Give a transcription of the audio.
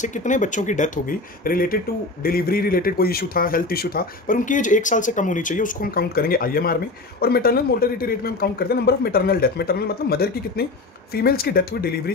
कितने बच्चों की डेथ हो गई related to delivery related कोई इशू था, हेल्थ इशू था, पर उनकी एज 1 साल से कम होनी चाहिए, उसको हम काउंट करेंगे IMR में। और maternal mortality rate में हम काउंट करते हैं number of maternal death, maternal मतलब मदर की कितनी फीमेल्स की डेथ हुई डिलीवरी।